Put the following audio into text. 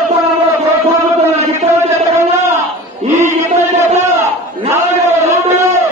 స్థానంలో కొనసాగుతున్న గిత్తల జత కన్నా ఈ గిత్తల జత 4వ రౌండ్లో.